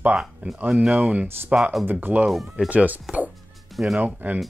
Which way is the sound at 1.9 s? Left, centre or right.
Right.